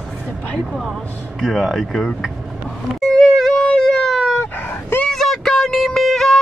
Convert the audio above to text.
De buik was. Ja, ik ook. Lisa kan niet meer.